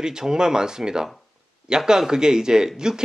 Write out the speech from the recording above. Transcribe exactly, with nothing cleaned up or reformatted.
정말 많습니다. 약간 그게 이제